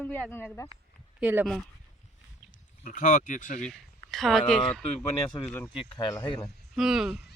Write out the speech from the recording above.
अजून एकदा केलं मग. खावा केक सगळी. खावा केक. तुम्ही पण या सगळेजण केक खायला आहे ना. हम्म.